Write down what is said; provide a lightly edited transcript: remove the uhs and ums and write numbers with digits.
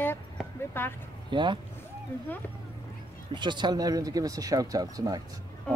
Yep, we're back. Yeah? Mm-hmm. I was just telling everyone to give us a shout out tonight.